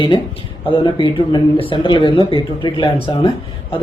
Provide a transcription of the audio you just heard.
അതുപോലെ സെൻട്രൽ വരുന്ന pituitary glance ആണ്. അത്.